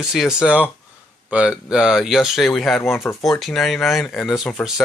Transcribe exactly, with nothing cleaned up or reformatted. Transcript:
C S L. But uh, yesterday we had one for fourteen ninety-nine and this one for